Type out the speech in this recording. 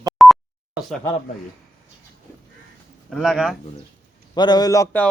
আচ্ছা, খারাপ নাকি? লাগা। পরে ওই লকটা।